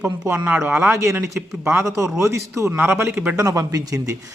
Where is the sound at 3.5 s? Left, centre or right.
Right.